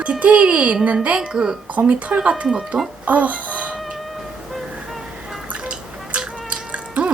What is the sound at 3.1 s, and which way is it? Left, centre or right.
Speech, right.